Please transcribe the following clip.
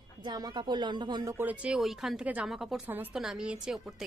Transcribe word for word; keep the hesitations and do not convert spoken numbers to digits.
জামা কাপড় লন্ডভন্ড করেছে, ওইখান থেকে জামা কাপড় সমস্ত নামিয়েছে ওপর থেকে।